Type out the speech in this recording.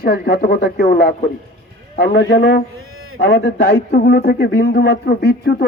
বিশ্বাসঘাতকতা কেউ না করি। আমরা যেন আমাদের দায়িত্বগুলো থেকে বিন্দুমাত্র বিচ্যুত।